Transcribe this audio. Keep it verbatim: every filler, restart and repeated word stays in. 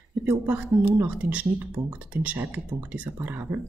Wir beobachten nun auch den Schnittpunkt, den Scheitelpunkt dieser Parabel.